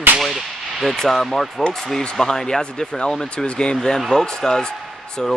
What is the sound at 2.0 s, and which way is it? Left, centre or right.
Speech, centre.